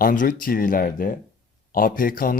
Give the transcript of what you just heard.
Android TV'lerde APK.